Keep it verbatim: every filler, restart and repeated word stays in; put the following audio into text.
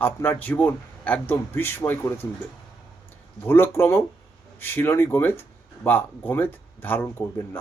আপনার জীবন একদম বিস্ময় করে তুলবে। ভুলক্রমেও শিলনি গোমেদ বা গোমেদ ধারণ করবেন না।